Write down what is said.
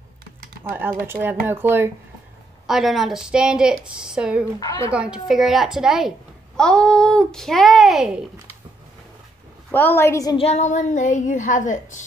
I literally have no clue. I don't understand it, so we're going to figure it out today. Okay. Well, ladies and gentlemen, there you have it.